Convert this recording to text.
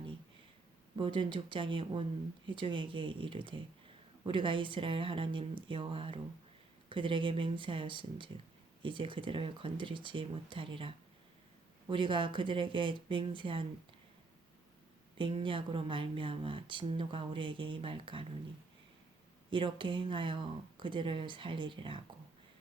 모든 족장이 온 회중에게 이르되 우리가 이스라엘 하나님 여호와로 그들에게 맹세하였은즉 이제 그들을 건드리지 못하리라. 우리가 그들에게 맹세한 맹약으로 말미암아 진노가 우리에게 임할까 하노니 이렇게 행하여 그들을 살리리라고.